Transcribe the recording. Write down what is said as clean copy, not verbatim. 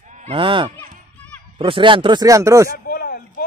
Nah. Terus Rian, terus Rian, terus.